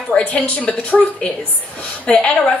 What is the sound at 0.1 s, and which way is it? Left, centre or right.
A woman's voice, left.